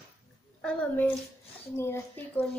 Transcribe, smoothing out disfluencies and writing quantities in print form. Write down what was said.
अब हमें अपनी रस्सी को।